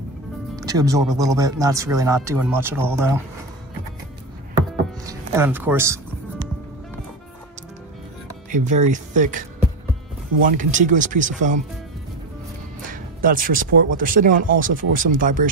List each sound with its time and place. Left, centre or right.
0.6 s music: centre
1.1 s speech: centre
5.0 s speech: centre
8.5 s speech: right
12.9 s music: right
13.9 s speech: right